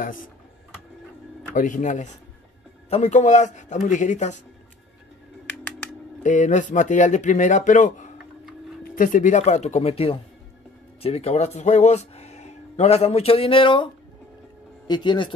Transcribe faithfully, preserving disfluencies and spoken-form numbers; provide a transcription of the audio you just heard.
Las originales. Están muy cómodas, están muy ligeritas. Eh, no es material de primera, pero te servirá para tu cometido. Sirve que ahorras tus juegos, no gastas mucho dinero y tienes tu